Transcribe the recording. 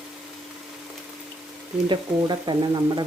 ഇതിന്റെ കൂടെ തന്നെ നമ്മുടെ